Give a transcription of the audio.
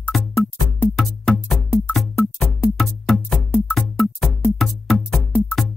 (no speech)